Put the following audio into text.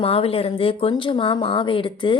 மாவுலேருந்து கொஞ்சமாக மாவை எடுத்து.